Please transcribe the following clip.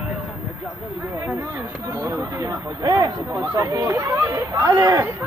Ah non, je suis de l'autre côté. Eh, c'est pas de sa faute. Allez.